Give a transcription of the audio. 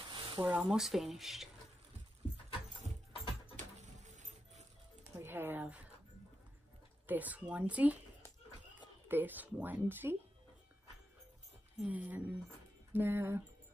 We're almost finished. We have this onesie, this onesie, and no.